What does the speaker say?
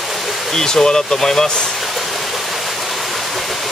いい昭和だと思います。